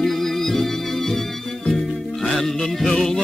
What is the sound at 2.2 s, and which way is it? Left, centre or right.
Music, centre.